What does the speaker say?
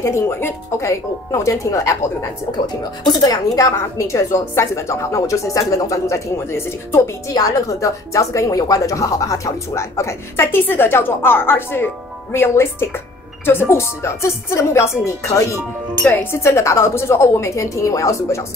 天听英文，因为 OK，那我今天听了 Apple 这个单词，OK，我听了，不是这样，你应该要把它明确的说30分钟，好，那我就是30分钟专注在听英文这件事情，做笔记啊，任何的只要是跟英文有关的，就好好把它条理出来。OK，在第四个叫做 R，R 是 realistic，就是务实的，这个目标是你可以对，是真的达到，而不是说哦，我每天听英文要25个小时。